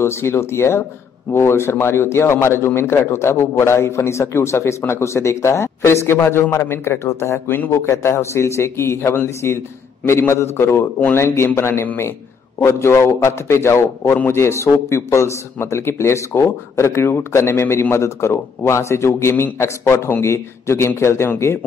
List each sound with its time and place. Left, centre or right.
0.0 s a man's voice: left